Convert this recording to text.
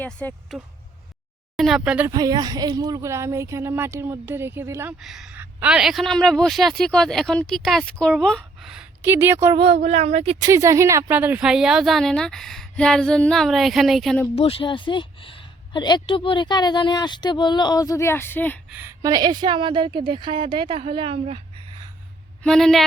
আছে একটু। এখানে আপনাদের ভাইয়া এই মূলগুলো আমি এখানে মাটির মধ্যে রেখে দিলাম। আর এখন আমরা বসে আছি, এখন কি কাজ করব, কি দিয়ে করব ওগুলো আমরা কিচ্ছুই জানি না, আপনাদের ভাইয়াও জানে না, যার জন্য আমরা এখানে এখানে বসে আছি। আর একটু পরে কারে জানে আসতে বললো, ও যদি আসে মানে এসে আমাদেরকে দেখায়া দেয় তাহলে আমরা মানে।